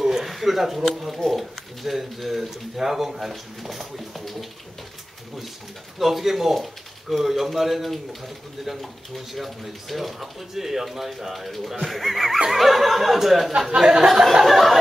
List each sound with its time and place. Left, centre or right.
0.1 s a sound: centre
0.8 s speech: centre
5.9 s speech: centre
13.7 s speech: right
14.4 s speech: centre